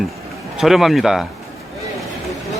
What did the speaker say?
저렴합니다.